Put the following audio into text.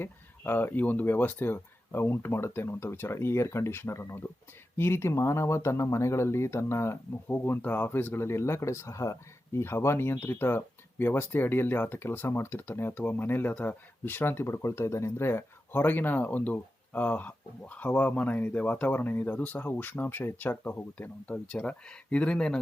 ಈ ಒಂದು ವ್ಯವಸ್ಥೆ ಉಂಟು ಮಾಡುತ್ತೆ ಅನ್ನುವಂಥ ವಿಚಾರ ಈ ಏರ್ ಕಂಡೀಷನರ್ ಅನ್ನೋದು. ಈ ರೀತಿ ಮಾನವ ತನ್ನ ಮನೆಗಳಲ್ಲಿ, ತನ್ನ ಹೋಗುವಂಥ ಆಫೀಸ್ಗಳಲ್ಲಿ ಎಲ್ಲ ಕಡೆ ಸಹ ಈ ಹವಾನಿಯಂತ್ರಿತ ವ್ಯವಸ್ಥೆ ಅಡಿಯಲ್ಲಿ ಆತ ಕೆಲಸ ಮಾಡ್ತಿರ್ತಾನೆ ಅಥವಾ ಮನೆಯಲ್ಲಿ ಆತ ವಿಶ್ರಾಂತಿ ಪಡ್ಕೊಳ್ತಾ ಇದ್ದಾನೆ ಅಂದರೆ, ಹೊರಗಿನ ಒಂದು ಹವಾಮಾನ ಏನಿದೆ, ವಾತಾವರಣ ಏನಿದೆ, ಅದು ಸಹ ಉಷ್ಣಾಂಶ ಹೆಚ್ಚಾಗ್ತಾ ಹೋಗುತ್ತೆ ಅನ್ನುವಂಥ ವಿಚಾರ. ಇದರಿಂದ ಏನಾಗುತ್ತೆ?